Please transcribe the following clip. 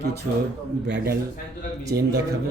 কিছু bridal chain দেখাবো।